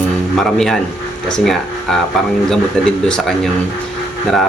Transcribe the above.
Maramihan kasi nga parang gamot na din doon sa kanyang.